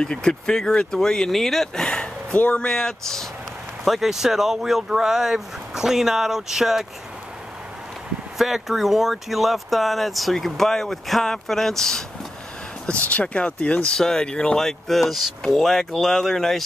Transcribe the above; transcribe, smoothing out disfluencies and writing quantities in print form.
You can configure it the way you need it. Floor mats, like I said, all-wheel drive, clean AutoCheck, factory warranty left on it, so you can buy it with confidence. Let's check out the inside. You're gonna like this. Black leather, nice.